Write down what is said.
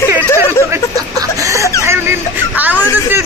I mean, I'm also still.